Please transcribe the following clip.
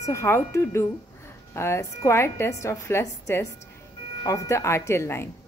So how to do a square test or flush test of the arterial line?